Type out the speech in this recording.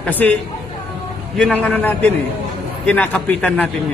Kasi yun ang ano natin eh, kinakapitan natin.